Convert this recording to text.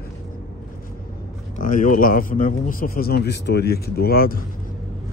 Aí, Olavo, né? Vamos só fazer uma vistoria aqui do lado.